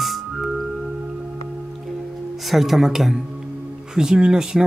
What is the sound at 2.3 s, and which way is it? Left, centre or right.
Speech, centre.